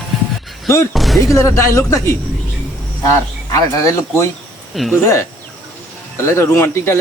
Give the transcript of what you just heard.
ধুর, এইগুলো একটা ডায়লগ নাকি? স্যার, আর একটা ডায়লগ কই? কইবে? তাহলে এটা রোমান্টিক ডায়লগ।